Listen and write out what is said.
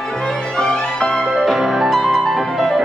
(no speech)